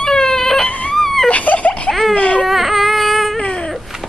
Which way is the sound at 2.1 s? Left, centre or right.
Left.